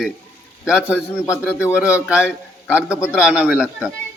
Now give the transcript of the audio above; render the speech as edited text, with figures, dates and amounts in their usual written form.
त्या शैक्षणिक पात्रतेवर काय कागदपत्र आणावे लागतात?